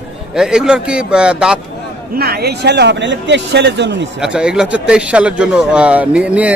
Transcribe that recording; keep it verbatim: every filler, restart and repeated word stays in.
এ- এগুলোর কি আহ, দাঁত? না, এই সালে হবে না, এগুলো তেইশ সালের জন্য নিচ্ছে। আচ্ছা, এগুলো হচ্ছে তেইশ সালের জন্য আহ, নিয়ে- নিয়ে।